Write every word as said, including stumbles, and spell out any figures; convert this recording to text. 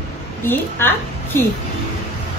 E aqui.